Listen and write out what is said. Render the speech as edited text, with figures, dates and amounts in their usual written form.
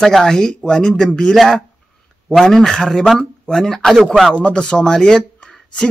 Isaga ahi waa nin dembiile ah, waa nin khariban, waa nin cadow ku ah ummadda Soomaaliyeed.